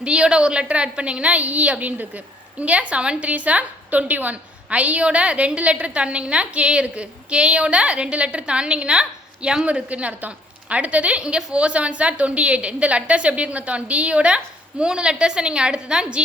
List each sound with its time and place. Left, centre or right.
0.0 s a woman's voice: right